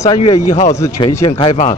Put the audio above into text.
3月1号是全线开放。